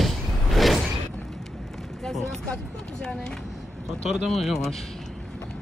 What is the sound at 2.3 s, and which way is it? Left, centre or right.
Speech, left.